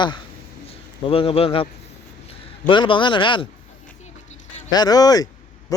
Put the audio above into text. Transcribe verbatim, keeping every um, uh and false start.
มาเบิ่งมาเบิ่งครับ เบิ่งแล้วบอกงั้นนะแพน แพนเอ้ย